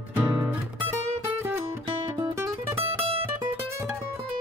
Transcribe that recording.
(no speech)